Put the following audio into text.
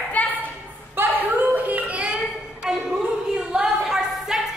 Besties. But who he is and whom he loves are set.